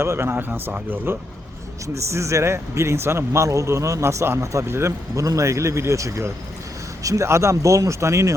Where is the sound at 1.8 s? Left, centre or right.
Right.